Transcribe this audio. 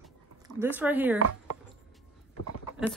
This right here is